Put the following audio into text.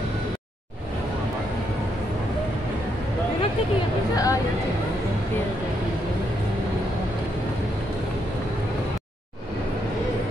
You're not taking a picture? Oh, you're taking.